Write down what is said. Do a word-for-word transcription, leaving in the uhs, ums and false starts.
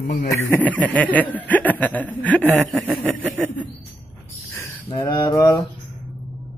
Meng aja. Merah roll.